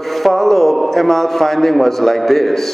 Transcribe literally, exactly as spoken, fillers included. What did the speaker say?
Follow-up M R finding was like this.